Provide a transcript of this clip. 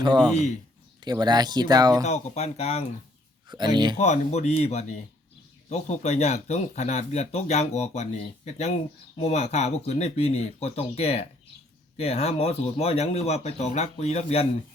ทอง ดี เทวดาขี้เต่า ขี้เต่ากับปานกลาง อันนี้ ไม่มีข้อนี่บ่ดีบัดนี้ ตกทุกข์ได้ยากถึงขนาดเลือดตกยางออกบัดนี้เฮ็ดหยังบ่มาค้าบ่ขึ้นในปีนี้ก็ต้องแก้ แก้หาหมอสูตรหมอหยังหรือว่าไปตอกลักปีลักเดือน